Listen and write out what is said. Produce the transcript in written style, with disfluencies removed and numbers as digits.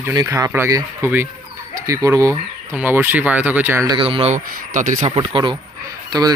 জন্যই খারাপ লাগে খুবই। তো কী করবো, তোমরা অবশ্যই পাশে থাকো, চ্যানেলটাকে তোমরাও তাড়াতাড়ি সাপোর্ট করো। তবে।